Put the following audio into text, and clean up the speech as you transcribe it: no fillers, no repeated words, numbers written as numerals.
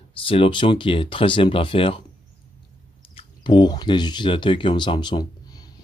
C'est l'option qui est très simple à faire pour les utilisateurs qui ont Samsung.